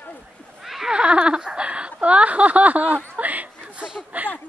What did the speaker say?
Wow.